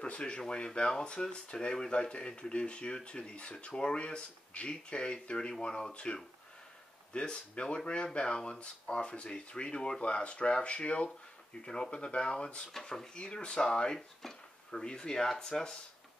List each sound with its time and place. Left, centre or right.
0.0 s speech: left
7.2 s speech: left
14.2 s speech: centre
14.7 s speech: centre